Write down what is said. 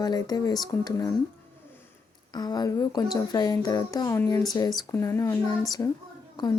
అయితే వేసుకుంటున్నాను. ఆవాలు కొంచెం ఫ్రై అయిన తర్వాత ఆనియన్స్ వేసుకున్నాను. ఆనియన్స్.